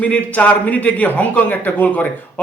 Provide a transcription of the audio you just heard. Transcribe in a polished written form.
Minute 4 মিনিটে গিয়ে Hong Kong একটা গোল করে।